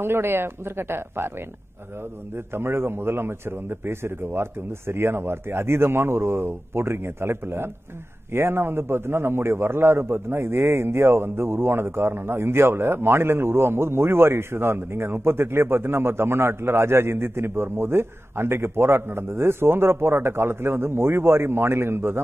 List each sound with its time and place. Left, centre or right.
0.0 s speech: right
2.3 s a man's voice: right